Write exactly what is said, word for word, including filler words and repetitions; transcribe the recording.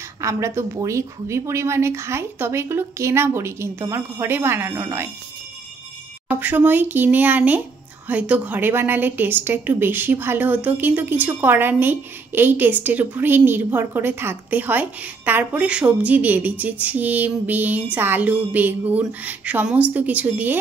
আমরা তো বড়ি খুবই পরিমাণে খাই, তবে এগুলো কেনা বড়ি কিন্তু আমার ঘরে বানানো নয়। সবসময় কিনে আনে, হয়তো ঘরে বানালে টেস্টটা একটু বেশি ভালো হতো, কিন্তু কিছু করার নেই, এই টেস্টের উপরেই নির্ভর করে থাকতে হয়। তারপরে সবজি দিয়ে দিচ্ছি, ছিম, বিনস, আলু, বেগুন সমস্ত কিছু দিয়ে।